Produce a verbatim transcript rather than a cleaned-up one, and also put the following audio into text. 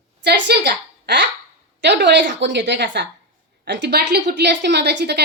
चढशील का? हा, तो डोळे झाकून घेतोय कसा. आणि ती बाटली फुटली असती मधाची तर काय?